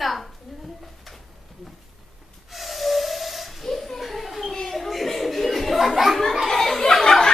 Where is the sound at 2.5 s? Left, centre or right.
Centre.